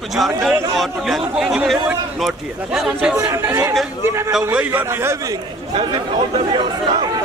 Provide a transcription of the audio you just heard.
To Jharkhand or to Delhi, okay? Not here. Okay? The way you are behaving, as if all the your staff.